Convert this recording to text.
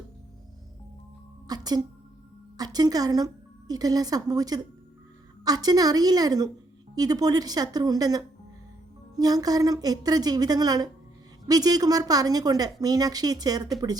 അച്ഛൻ കാരണം ഇതെല്ലാം സംഭവിച്ചത്. അച്ഛൻ അറിയില്ലായിരുന്നു ഇതുപോലൊരു ശത്രു ഉണ്ടെന്ന്. ഞാൻ കാരണം എത്ര ജീവിതങ്ങളാണ്, വിജയകുമാർ പറഞ്ഞുകൊണ്ട് മീനാക്ഷിയെ ചേർത്ത് പിടിച്ചു.